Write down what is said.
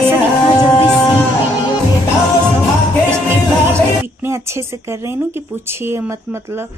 सब इतना जल्दी सीख भी लिया और यहाँ पे सब step by step इतने अच्छे से कर रहे हैं ना कि पूछिए मत। मतलब।